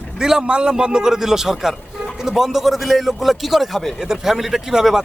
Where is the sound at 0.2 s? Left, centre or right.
Centre.